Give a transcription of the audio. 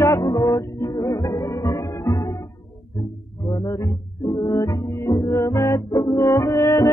'A cunosce. Beneditto chi mette.